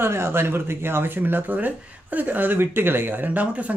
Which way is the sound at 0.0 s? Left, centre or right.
Right.